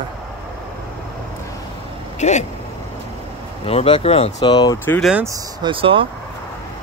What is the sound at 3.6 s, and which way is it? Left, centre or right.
Speech, centre.